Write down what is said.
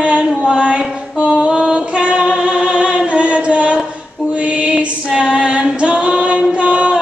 And wide, O Canada, we stand on guard.